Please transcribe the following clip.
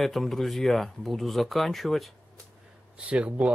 На этом, друзья, буду заканчивать. Всех благ.